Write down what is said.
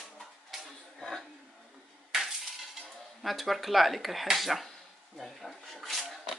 تبارك الله عليك الحاجة. الله يبارك فيك.